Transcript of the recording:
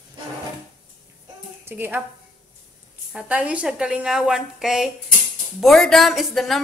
Sige, up. Hatagi siya kalingawan kay boredom is the number